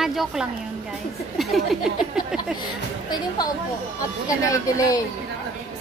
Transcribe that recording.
Joke lang yun, guys. Pwede pa upo. At kami ay delay.